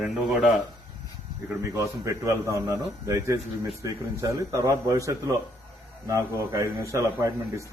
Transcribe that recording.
రెండు కూడా ఇక్కడ మీకోసం పెట్టి వెళ్తా ఉన్నాను. దయచేసి ఇవి మీరు స్వీకరించాలి. తర్వాత భవిష్యత్తులో నాకు ఒక 5 నిమిషాలు అపాయింట్మెంట్ ఇస్తే.